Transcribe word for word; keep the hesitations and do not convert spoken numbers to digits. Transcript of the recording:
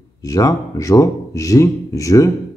Ja, jo, ji, je.